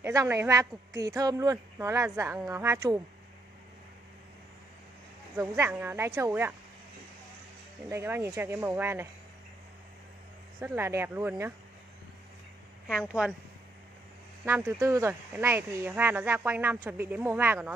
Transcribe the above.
Cái dòng này hoa cực kỳ thơm luôn, nó là dạng hoa chùm, giống dạng đai châu ấy ạ. Đây các bác nhìn cho cái màu hoa này, rất là đẹp luôn nhá. Hàng thuần năm thứ tư rồi. Cái này thì hoa nó ra quanh năm, chuẩn bị đến mùa hoa của nó.